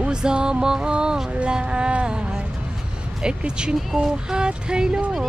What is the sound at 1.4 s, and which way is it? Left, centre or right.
Music, right.